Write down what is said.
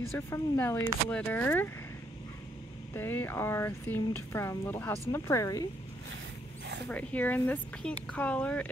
These are from Nellie's litter. They are themed from Little House on the Prairie. So right here in this pink collar